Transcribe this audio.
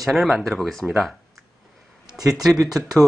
을 만들어 보겠습니다. Distribute to.